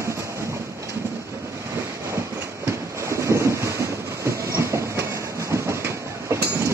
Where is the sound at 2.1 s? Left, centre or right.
Right.